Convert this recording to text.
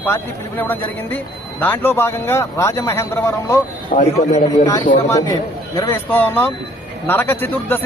Party పిలుపునివ్వడం జరిగింది. దాంట్లో భాగంగా రాజమహేంద్రవరంలో కార్యక్రమాన్ని నిర్వహిస్తూ ఉన్నాం. నరక చతుర్దశి.